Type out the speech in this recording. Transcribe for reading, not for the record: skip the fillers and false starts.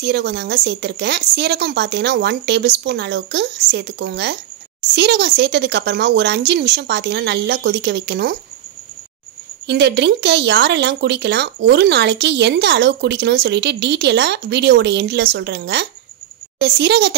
சீரகம் தாங்க சேர்த்துருக்கேன். சீரகம் பார்த்தீங்கன்னா 1 டேபிள் ஸ்பூன் அளவுக்கு சேர்த்துக்கோங்க. சீரகம் சேர்த்ததுக்கு அப்புறமா ஒரு 5 நிமிஷம் பார்த்தீங்கன்னா நல்லா கொதிக்க வைக்கணும். இந்த ட்ரிங்கை யாரெல்லாம் குடிக்கலாம், ஒரு நாளைக்கு எந்த அளவு குடிக்கணும்னு சொல்லிட்டு டீட்டெயிலாக வீடியோவோட எண்டில் சொல்கிறேங்க. இந்த சீரகத்தை